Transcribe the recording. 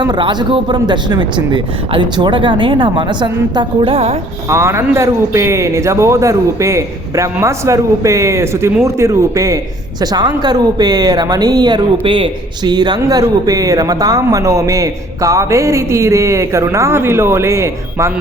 రాజగోపురం దర్శనమిచ్చింది. అది చూడగానే నా మనసంతా కూడా ఆనందరూపే నిజబోధ రూపే బ్రహ్మస్వరూపే శృతిమూర్తి రూపే శశాంక రూపే రమణీయ రూపే శ్రీరంగ రూపే రమతాం మనోమే కావేరి తీరే కరుణా విలోలే.